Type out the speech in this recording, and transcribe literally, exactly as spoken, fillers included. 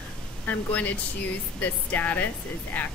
I'm going to choose the status is active.